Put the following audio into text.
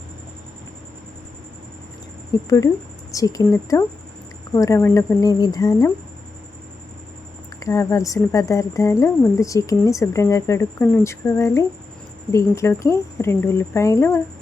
ఇప్పుడు చికెన్తో కూర వండుకునే విధానం. కావాల్సిన పదార్థాలు: ముందు చికెన్ని శుభ్రంగా కడుక్కొని ఉంచుకోవాలి. దీంట్లోకి 2 ఉల్లిపాయలు.